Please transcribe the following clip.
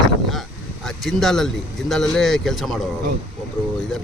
ಆ ಜಿಂದಾಲಲ್ಲೇ ಕೆಲಸ ಮಾಡೋರು ಒಬ್ಬರು ಇದಾರೆ.